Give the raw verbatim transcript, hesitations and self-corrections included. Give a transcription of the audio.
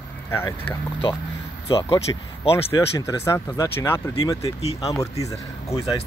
Evo vidite kako to Coa koči. Ono što je još interesantno, znači napred imate i amortizer koji zaista